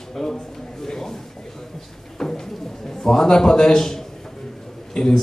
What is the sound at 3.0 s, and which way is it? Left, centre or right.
A woman's voice, centre.